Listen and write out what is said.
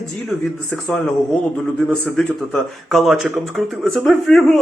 Неділю від сексуального голоду людина сидить, от та калачиком скрутилася, нафіга?